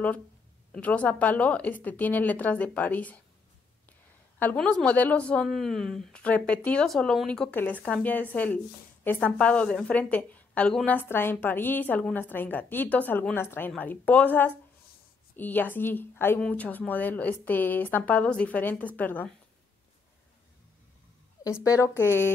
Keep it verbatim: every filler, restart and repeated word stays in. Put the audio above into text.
Rosa palo, este tiene letras de París. Algunos modelos son repetidos, solo lo único que les cambia es el estampado de enfrente. Algunas traen París, algunas traen gatitos, algunas traen mariposas y así hay muchos modelos, este, estampados diferentes, perdón. Espero que